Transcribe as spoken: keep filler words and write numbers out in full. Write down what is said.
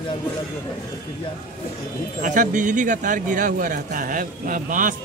वाला जो है प्रक्रिया वो भी करा। अच्छा, बिजली का तार गिरा हुआ रहता है, बांस।